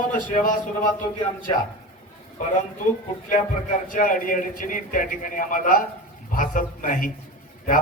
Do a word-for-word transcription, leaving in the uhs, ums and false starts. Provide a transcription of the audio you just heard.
सेवा सुरुवात होती आमच्या, परंतु कुठल्या प्रकारच्या अडीअडचणी त्या ठिकाणी आम्हाला भासत नाही. त्या.